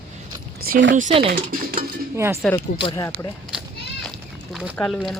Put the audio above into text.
સીંડું છે ને ત્યાં સરકવું પડે આપણે. તો બકાલું એનું.